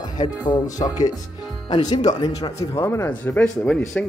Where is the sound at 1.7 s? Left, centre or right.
Left.